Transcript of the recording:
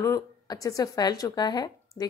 आलू अच्छे से फैल चुका है।